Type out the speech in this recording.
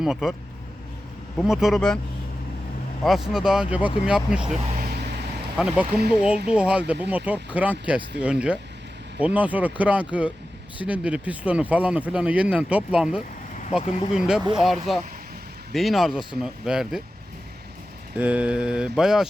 Motor. Bu motoru ben aslında daha önce bakım yapmıştım. Hani bakımlı olduğu halde bu motor krank kesti önce. Ondan sonra krankı, silindiri, pistonu falanı filanı yeniden toplandı. Bakın bugün de bu arıza beyin arızasını verdi. Bayağı.